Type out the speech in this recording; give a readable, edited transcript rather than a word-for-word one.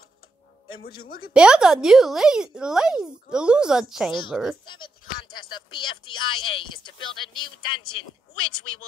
And would you look at Build a new loser chamber. So the seventh contest of BFDIA is to build a new dungeon, which we will.